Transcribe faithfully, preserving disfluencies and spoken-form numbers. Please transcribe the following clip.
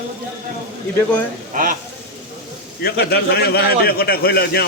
ઈ ભેગો હે. હા, એક જ ધાર વાહે બે કોટા ખોલ્યા જ્યાં.